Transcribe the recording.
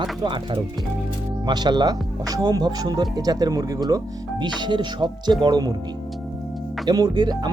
মাত্র 18K। মাশাল্লাহ, অসম্ভব সুন্দর এ জাতের মুরগিগুলো বিশ্বের সবচেয়ে বড় মুরগি। এ মুরগির।